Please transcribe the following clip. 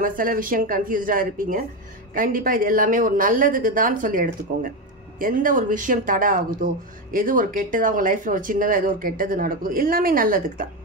சில விஷயம் கன்ஃபியூஸ்டாக இருப்பீங்க. கண்டிப்பாக இது எல்லாமே ஒரு நல்லதுக்கு தான் சொல்லி எடுத்துக்கோங்க. எந்த ஒரு விஷயம் தடை ஆகுதோ, எது ஒரு கெட்டதாக உங்கள் லைஃப்பில் ஒரு சின்னதாக ஏதோ ஒரு கெட்டது நடக்குதோ, எல்லாமே நல்லதுக்கு தான்.